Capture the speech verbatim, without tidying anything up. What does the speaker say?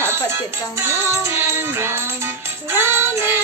Dapat kitang round and round, round.